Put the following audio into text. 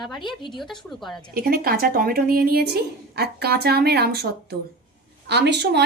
বাড়িয়ে ভিডিওটা শুরু করা যাক। এখানে কাঁচা টমেটো নিয়ে নিয়েছি আর কাঁচা আমের আমসত্ত্ব। আমের সময়।